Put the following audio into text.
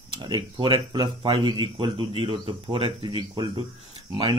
और एक 4x plus 5 is equal to 0, तो 4x is equal to minus।